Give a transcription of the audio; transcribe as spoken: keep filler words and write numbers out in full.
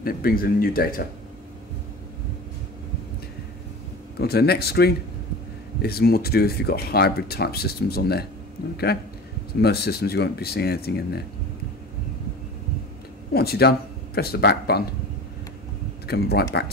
And it brings in new data. Go on to the next screen. This is more to do if you've got hybrid type systems on there. Okay, so most systems you won't be seeing anything in there. Once you're done, press the back button to come right back.